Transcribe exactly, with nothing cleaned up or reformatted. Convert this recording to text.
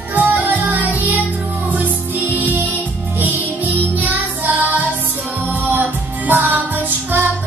Только не грусти и меня за все, мамочка.